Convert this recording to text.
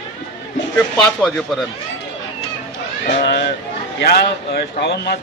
ते 5 वाजेपर्यंत. या श्रावण मास.